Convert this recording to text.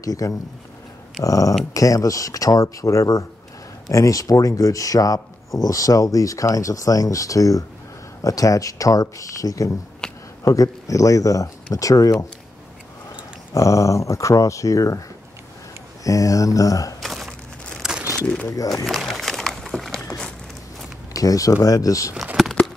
You can canvas, tarps, whatever. Any sporting goods shop will sell these kinds of things to attach tarps. So you can hook it, you lay the material across here, and let's see what I got here. Okay, so if I had this